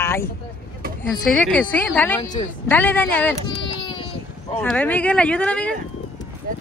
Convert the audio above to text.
Ay, ¿en serio que sí? Dale, dale, dale, a ver. A ver, Miguel, ayúdala, Miguel.